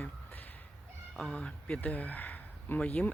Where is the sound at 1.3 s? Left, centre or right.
Centre.